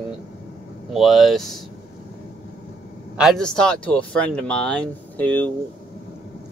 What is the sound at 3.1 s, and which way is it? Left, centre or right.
Speech, centre.